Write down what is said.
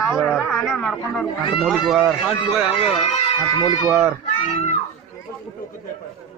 ಅಂತ ಮೂಲಿಗೆ ಹೋಗಾರ, ಅಂತ ಮೂಲಿಗೆ ಹೋಗಾರ.